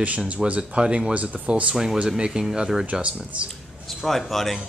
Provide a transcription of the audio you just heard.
Was it putting? Was it the full swing? Was it making other adjustments? It's probably putting.